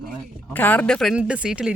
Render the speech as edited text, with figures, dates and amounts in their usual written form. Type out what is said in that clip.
കാറിന്റെ ഫ്രണ്ട് സീറ്റിൽ.